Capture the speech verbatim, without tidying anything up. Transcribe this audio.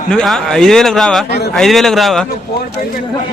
నువ్వు ఆ, ఐదు వేలకు రావా? ఐదు వేలకు రావా?